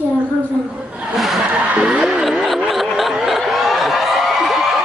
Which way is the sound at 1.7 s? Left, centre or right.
Centre.